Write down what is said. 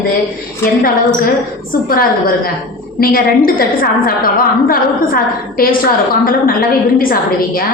எந்த அளவுக்கு சூப்பராக இருக்குது பாருங்க. நீங்கள் 2 தட்டு சாதம் சாப்பிட்டாலும் அந்த அளவுக்கு டேஸ்ட்டாக இருக்கும். அந்த அளவுக்கு நல்லாவே விரும்பி சாப்பிடுவீங்க.